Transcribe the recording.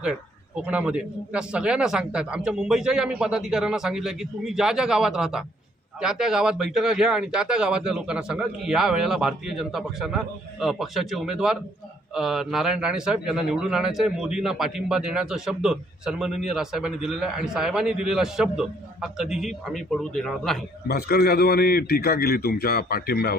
आहेत कोकणामध्ये, त्या सगळ्यांना सांगतात. आमच्या मुंबईच्याही आम्ही पदाधिकाऱ्यांना सांगितलं की तुम्ही ज्या ज्या गावात राहता त्या त्या गावात बैठका घ्या आणि त्या त्या गावातल्या लोकांना सांगा की या वेळेला भारतीय जनता पक्षांना पक्षाचे उमेदवार नारायण राणे साहेब यांना निवडून आणायचं आहे. मोदींना पाठिंबा देण्याचा शब्द सन्माननीय राजसाहेबांनी दिलेला आहे आणि साहेबांनी दिलेला शब्द हा कधीही आम्ही पडू देणार नाही. भास्कर जाधवांनी टीका केली तुमच्या पाठिंब्यावर.